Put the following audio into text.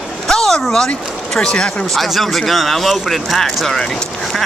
Hello, everybody. Tracy Hackler with I jumped the gun. I'm opening packs already.